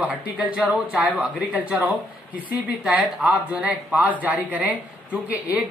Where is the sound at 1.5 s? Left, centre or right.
Centre.